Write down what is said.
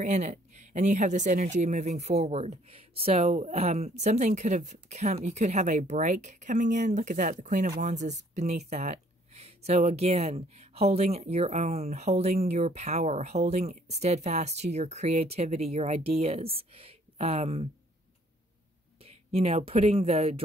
In it, and you have this energy moving forward. So something could have come, you could have a break coming in. Look at that. The Queen of Wands is beneath that. So again, holding your own, holding your power, holding steadfast to your creativity, your ideas, you know, putting the